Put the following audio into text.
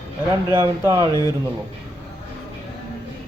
2 ഗ്രാമിന് താഴെ വരുന്നുള്ളൂ.